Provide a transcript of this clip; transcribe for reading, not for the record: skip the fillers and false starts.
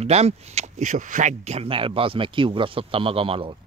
És a seggemmel, bazd meg, kiugrasztottam magam alól.